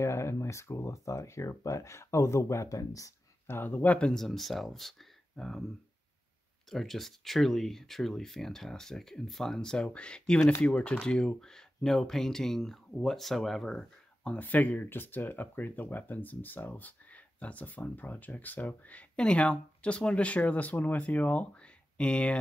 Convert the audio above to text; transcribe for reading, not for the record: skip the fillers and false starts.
In my school of thought here, but oh, the weapons. The weapons themselves are just truly, truly fantastic and fun. So even if you were to do no painting whatsoever on the figure, just to upgrade the weapons themselves, that's a fun project. So anyhow, just wanted to share this one with you all. And